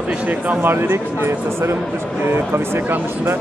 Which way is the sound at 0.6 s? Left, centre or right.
Right.